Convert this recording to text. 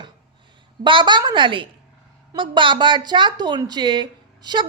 बाबा म्हणाले. मग बाबाच्या तोंडचे शब्द.